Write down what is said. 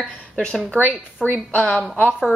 There's some great free offers.